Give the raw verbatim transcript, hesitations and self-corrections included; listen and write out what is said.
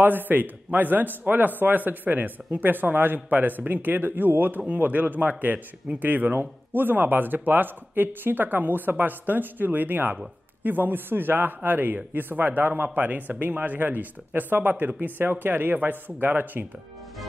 Quase feita. Mas antes, olha só essa diferença. Um personagem parece brinquedo e o outro um modelo de maquete. Incrível, não? Use uma base de plástico e tinta camurça bastante diluída em água. E vamos sujar a areia. Isso vai dar uma aparência bem mais realista. É só bater o pincel que a areia vai sugar a tinta.